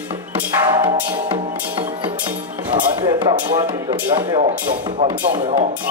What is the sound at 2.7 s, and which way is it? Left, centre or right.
Speech, centre.